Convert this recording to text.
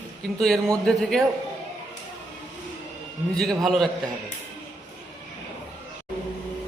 কিন্তু এর মধ্যে থেকেও নিজেকে ভালো রাখতে হবে।